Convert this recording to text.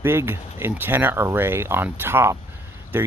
Big antenna array on top. They're